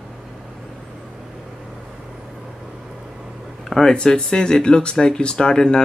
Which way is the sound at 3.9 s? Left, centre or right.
Left.